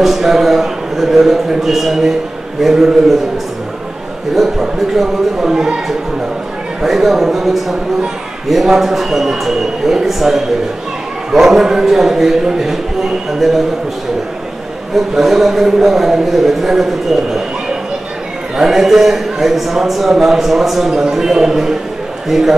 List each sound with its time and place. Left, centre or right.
0.0 s a man's voice: centre
4.4 s a man's voice: centre
15.0 s a man's voice: centre